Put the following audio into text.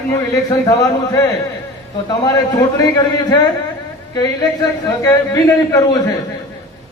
નું ઇલેક્શન થવાનું છે, તો તમારે ચૂંટણી કરવી છે કે ઇલેક્શન કે બિનહરીફ કરવું છે?